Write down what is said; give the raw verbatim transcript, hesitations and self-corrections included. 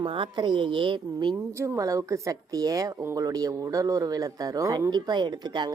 மாத்திரையையே மிஞ்சும் அளவுக்கு சக்தியை உங்களுடைய உடலுறவுல தரும். கண்டிப்பா எடுத்துக்காங்க.